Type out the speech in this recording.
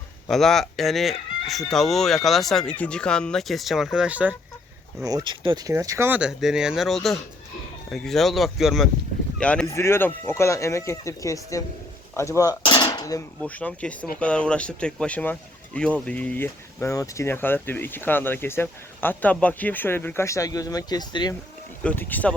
Valla yani şu tavuğu yakalarsam ikinci kanadında keseceğim arkadaşlar. O çıktı, ötekiler çıkamadı. Deneyenler oldu. Yani güzel oldu bak görmem. Yani üzülüyordum. O kadar emek ettim, kestim. Acaba dedim boşuna mı kestim, o kadar uğraştım tek başıma. İyi oldu, iyi iyi. Ben o ötekini yakalayıp da bir iki kanadına keseyim. Hatta bakayım şöyle birkaç tane gözüme kestireyim. Öteki sabah.